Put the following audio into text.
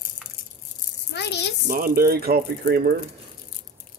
Smarties. Non-dairy coffee creamer.